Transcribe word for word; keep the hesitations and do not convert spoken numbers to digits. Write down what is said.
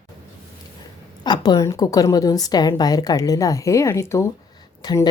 आपण कुकरमधून स्टँड बाहेर काढलेला आहे आणि तो थंड.